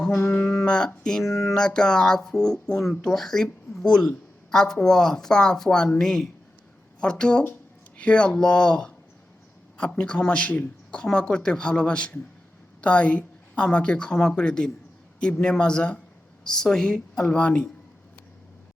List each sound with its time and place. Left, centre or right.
0.1 s a sound: left
0.6 s speech: centre
3.8 s speech: centre